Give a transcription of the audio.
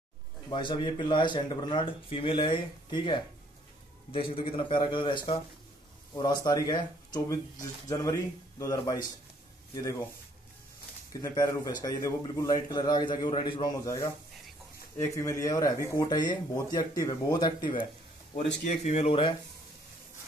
भाई साहब ये पिल्ला है Saint Bernard, female है ये, ठीक है। देख सकते हो कितना प्यारा कलर है इसका। और आज तारीख है 24 जनवरी 2022। ये देखो कितने प्यारे रूप है इसका। ये देखो बिल्कुल लाइट कलर है, आगे जाके वो रेडिश ब्राउन हो जाएगा। एक फीमेल ये है और हैवी कोट है ये, बहुत ही एक्टिव है, बहुत एक्टिव है। और इसकी एक फीमेल और है।